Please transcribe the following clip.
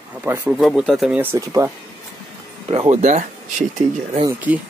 O rapaz falou que vai botar também essa aqui pra rodar. Cheio de aranha aqui.